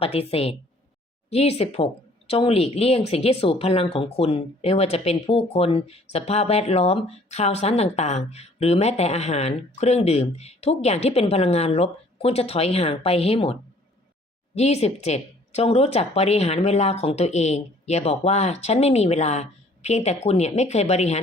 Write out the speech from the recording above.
ฏิเสธ 26 จงหลีกเลี่ยงสิ่งที่สูบพลังของคุณ ไม่ว่าจะเป็นผู้คน สภาพแวดล้อม ข่าวสารต่างๆ หรือแม้แต่อาหาร เครื่องดื่ม ทุกอย่างที่เป็นพลังงานลบควรจะถอยห่างไปให้หมด 27 จงรู้จักบริหารเวลาของตัวเอง อย่าบอกว่าฉันไม่มีเวลา เพียงแต่คุณเนี่ยไม่เคยบริหาร